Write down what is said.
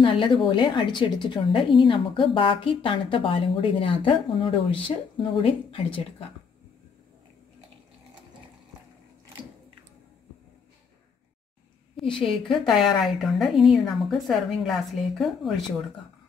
നല്ലതുപോലെ അടിച്ചെടുത്തിട്ടുണ്ട്. ഇനി നമുക്ക് ബാക്കി തണുത്ത പാലും കൂടി ഇതിനകത്ത് ഒന്നുകൂടി ഒഴിച്ച് ഒന്നുകൂടി അടിച്ചെടുക്കാം. ഈ ഷേക്ക് തയ്യാറായിട്ടുണ്ട്. ഇനി ഇത് നമുക്ക് സെർവിങ് ഗ്ലാസ്സിലേക്ക് ഒഴിച്ചു കൊടുക്കാം.